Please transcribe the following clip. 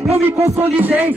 Eu me consolidei.